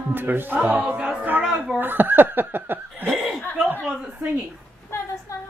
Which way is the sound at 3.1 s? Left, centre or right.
Centre.